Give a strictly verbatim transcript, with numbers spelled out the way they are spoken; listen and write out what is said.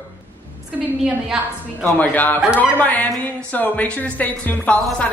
It's gonna be me on the yacht this week. Oh my God. We're going to Miami, so make sure to stay tuned. Follow us on